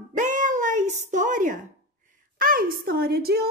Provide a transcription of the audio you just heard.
Bela história! A história de